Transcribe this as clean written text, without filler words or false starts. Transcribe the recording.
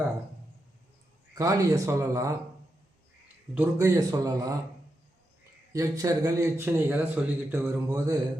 காளியை சொல்லலாம், துர்க்கையை சொல்லலாம், யட்சர்கள் யட்சினிகளை சொல்லிக்கிட்டு வரும்போது.